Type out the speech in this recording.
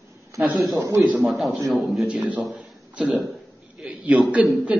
那所以说，为什么到最后我们就觉得说，这个有更。